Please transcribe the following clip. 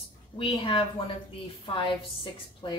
We have one of the 5-6 player.